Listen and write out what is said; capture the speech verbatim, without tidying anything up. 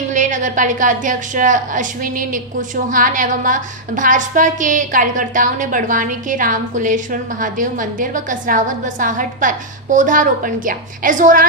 इंगले, नगरपालिका अध्यक्ष अश्विनी निक्कू चौहान एवं भाजपा के कार्यकर्ताओं ने बड़वानी के राम कुलेश्वर महादेव मंदिर व कसरावद बसाहट पर पौधारोपण किया। इस दौरान।